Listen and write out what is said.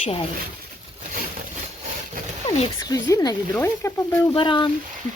Черрі. Там є ексклюзивне відро, яке побив баран.